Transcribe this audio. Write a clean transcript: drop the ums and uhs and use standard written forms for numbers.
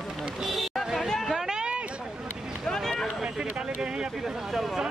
गणेश पैसे निकाले गए हैं या फिर?